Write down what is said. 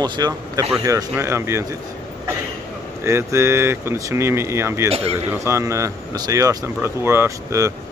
Firmosja e përhershme e ambientit edhe kondicionimi i ambienteve. Domethënë, nëse jashtë temperatura është.